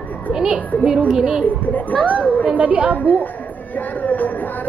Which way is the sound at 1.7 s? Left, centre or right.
Left.